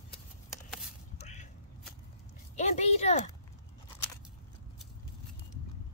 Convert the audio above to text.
And Beta.